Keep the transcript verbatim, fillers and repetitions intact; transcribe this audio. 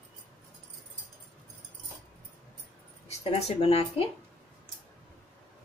इस तरह से बना के।